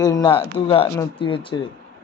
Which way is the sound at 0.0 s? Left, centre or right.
Centre.